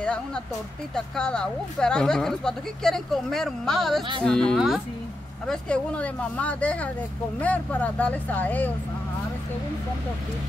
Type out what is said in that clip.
Da una tortita cada uno, pero hay veces que los patojitos quieren comer más, a veces, Sí. Ajá. A veces que uno de mamá deja de comer para darles a ellos, ajá, a veces uno come tortita.